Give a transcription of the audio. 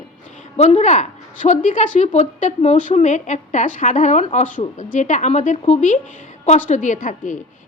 বন্ধুরা, সর্দি কাশি প্রত্যেক মৌসুমের একটা সাধারণ অসুখ, যেটা আমাদের খুবই কষ্ট দিয়ে থাকে।